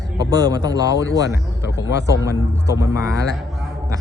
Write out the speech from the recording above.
Bobber มันต้องล้ออ้วนๆอ่ะแต่ผมว่าทรงมันมาแหละนะ